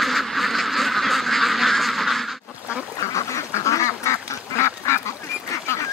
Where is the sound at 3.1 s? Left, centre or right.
Left.